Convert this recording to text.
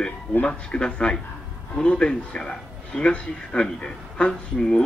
お待ちください。この電車は東二見で阪神。